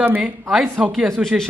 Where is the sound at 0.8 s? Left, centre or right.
Centre.